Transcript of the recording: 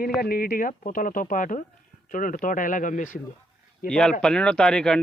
క్లీన్గా నీట్గా పూతలతో పాటు చూడండి తోట ఎలా గమ్మేసిందో. ఇవాళ 12వ తారీఖు అండి.